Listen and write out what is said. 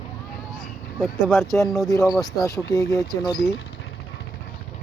দেখতে পাচ্ছেন নদীর অবস্থা, শুকিয়ে গিয়েছে নদী।